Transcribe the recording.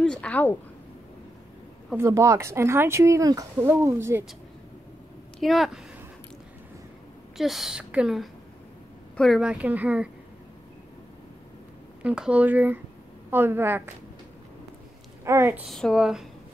Out of the box, and how did you even close it? You know what? Just gonna put her back in her enclosure. I'll be back. Alright, so.